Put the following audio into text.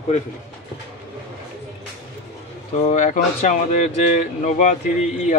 করে ফেলি। তো এখন হচ্ছে আমাদের যে নোভা 3E।